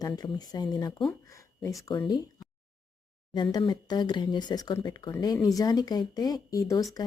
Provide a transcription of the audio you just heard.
దాంట్లో మిస్ అయింది నాకు, వేసుకోండి. ఇదంతా మెత్తగా గ్రైండ్ చేసేసుకొని పెట్టుకోండి. నిజానికైతే ఈ దోసకాయ.